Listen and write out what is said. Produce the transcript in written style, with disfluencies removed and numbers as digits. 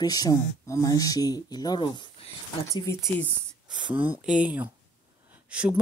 Wọ́n máa ń ṣe a lot of activities fún èèyàn. Ṣùgbọ́n.